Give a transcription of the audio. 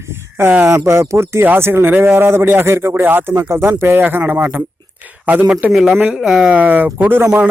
பூர்த்தி ஆசைகள் நிறைவேறாதபடியாக இருக்கக்கூடிய ஆத்துமாக்கள் தான் பேயாக நடமாட்டம். அது மட்டும் இல்லாமல் கொடூரமான.